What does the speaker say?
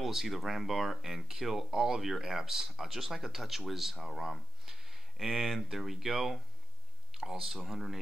We'll see the RAM bar and kill all of your apps, just like a TouchWiz ROM. And there we go. Also 100.